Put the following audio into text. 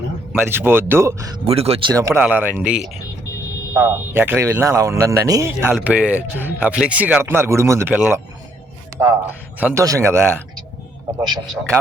మర్చిపోవద్దు, గుడికి వచ్చినప్పుడు అలా రండి, ఎక్కడికి వెళ్ళినా అలా ఉండండి అని వాళ్ళు ఆ ఫ్లెక్సీ కడుతున్నారు గుడి ముందు పిల్లలు. సంతోషం కదా. సంతోషం సార్.